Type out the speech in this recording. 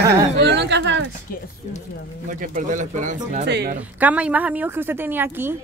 Uno nunca sabe. No hay que perder la esperanza. Claro, claro. Cama, ¿y más amigos que usted tenía aquí?